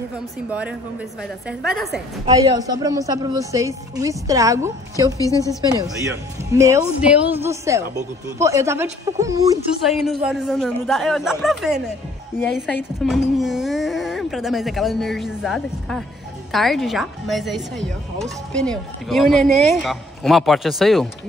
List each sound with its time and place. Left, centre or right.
0.5 s speech: centre
2.2 s a woman's voice: centre
5.2 s speech: centre
5.7 s a woman's voice: centre
9.8 s speech: centre